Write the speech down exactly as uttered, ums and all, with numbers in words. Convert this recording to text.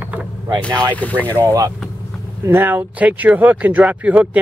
Right now I can bring it all up. Now take your hook and drop your hook down.